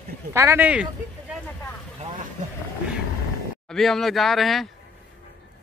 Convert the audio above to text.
खाना नहीं। अभी हम लोग जा रहे हैं।